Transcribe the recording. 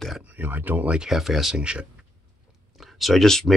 that. You know, I don't like half-assing shit. So I just made